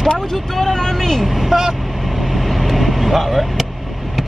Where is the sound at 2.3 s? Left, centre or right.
Centre.